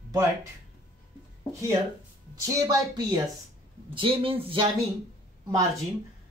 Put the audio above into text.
But here J by PS, J means jamming margin.